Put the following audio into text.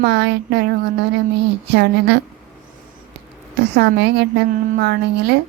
മായിട്ടൊഴുകുന്നൊരു ബീച്ചാണിത്. സമയം കിട്ടുകയാണെങ്കിൽ.